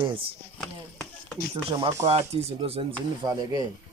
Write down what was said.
Lezi. Ihlushe makwati izinto zenu zinivalekele.